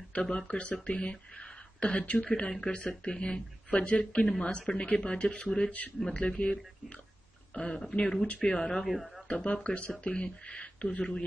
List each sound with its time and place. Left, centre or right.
0.1 s speech: left
8.8 s speech: centre
9.4 s speech: left